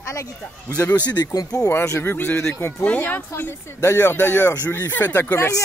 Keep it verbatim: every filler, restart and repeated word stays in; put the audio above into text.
À la guitare. Vous avez aussi des compos, hein. J'ai vu que vous avez des compos. D'ailleurs, oui. D'ailleurs, d'ailleurs, Julie, faites un commercial.